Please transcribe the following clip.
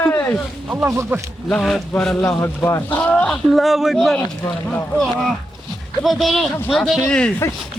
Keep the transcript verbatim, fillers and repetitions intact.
আল্লাহু আকবার, আল্লাহু আকবার, আল্লাহু আকবার, আল্লাহু আকবার।